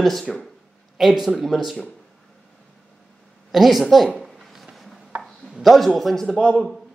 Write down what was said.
Minuscule. Absolutely minuscule. And here's the thing. Those are all things that the Bible